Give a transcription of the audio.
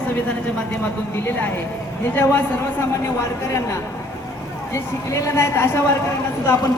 संविधानाच्या माध्यमातून दिलेलं आहे. हे जेव्हा सर्वसामान्य वारकऱ्यांना, जे शिकलेले नाहीत अशा वारकऱ्यांना सुद्धा आपण.